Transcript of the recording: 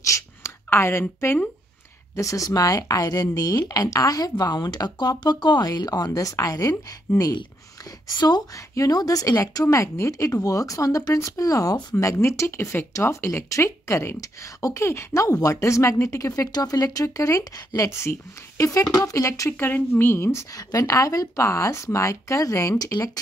Iron pin. This is my iron nail and I have wound a copper coil on this iron nail. So, you know, this electromagnet, it works on the principle of magnetic effect of electric current. Okay, now what is magnetic effect of electric current? Let's see. Effect of electric current means when I will pass my current, electric